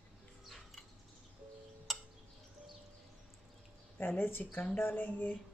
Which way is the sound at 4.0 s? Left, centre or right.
Left.